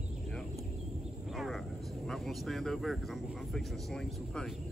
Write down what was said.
Yep. All right. You might want to stand over there because I'm fixing to sling some paint.